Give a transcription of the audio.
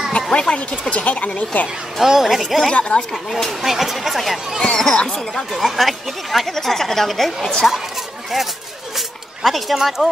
Hey, what if one of your kids put your head underneath there? Oh, that'd be good. Filled you up with ice cream. What do you reckon? Mate, that's like a... I've seen the dog do that. You did. It looks like something the dog would do. It's sharp. Oh, terrible. I think still mine. Oh.